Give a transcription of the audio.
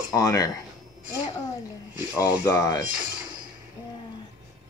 Honor. Yeah, honor. We all die. Yeah.